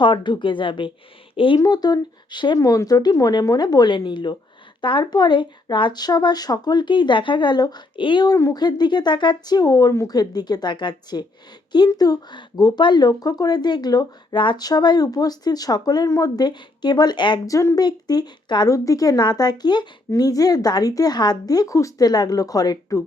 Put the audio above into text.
খড় ঢুকে যাবে। এই মতন সে মন্ত্রটি মনে মনে বলে নিল। তারপরে রাজসভার সকলকেই দেখা গেল এ ওর মুখের দিকে তাকাচ্ছে, ও ওর মুখের দিকে তাকাচ্ছে। কিন্তু গোপাল লক্ষ্য করে দেখল রাজসভায় উপস্থিত সকলের মধ্যে কেবল একজন ব্যক্তি কারুর দিকে না তাকিয়ে নিজের দাড়িতে হাত দিয়ে খুঁজতে লাগলো খড়ের টুকরো।